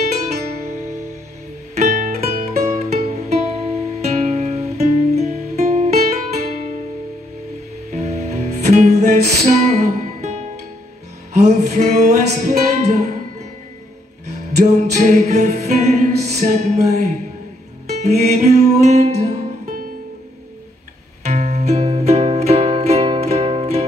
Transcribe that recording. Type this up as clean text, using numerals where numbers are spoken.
Through their sorrow, or through a splendor, don't take offense at my innuendo.